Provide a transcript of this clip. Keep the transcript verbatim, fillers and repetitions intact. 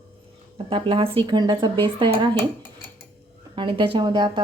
आता आपला हा श्रीखंडाचा बेस तयार आहे आणि त्याच्यामध्ये आता.